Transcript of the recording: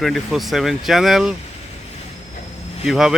24/7 channel. কিভাবে।